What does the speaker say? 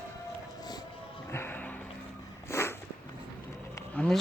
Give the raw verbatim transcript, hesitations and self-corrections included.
Anneciğim.